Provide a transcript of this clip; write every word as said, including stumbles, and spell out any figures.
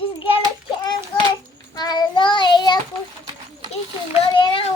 গেল। আলো, এই দেখো কি সুন্দর এরা।